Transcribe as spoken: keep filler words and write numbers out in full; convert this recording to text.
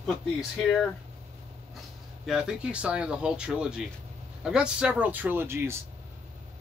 Put these here. Yeah, I think he signed the whole trilogy. I've got several trilogies.